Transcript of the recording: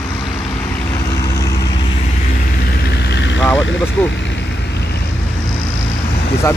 Rawat ini bosku. Bisa.